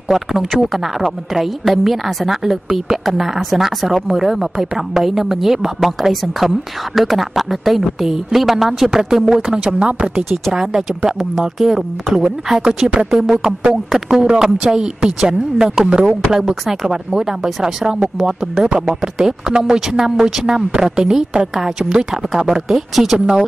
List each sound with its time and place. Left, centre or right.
0.1 s a woman's voice: centre
9.8 s speech: right
10.5 s speech: centre
22.5 s speech: centre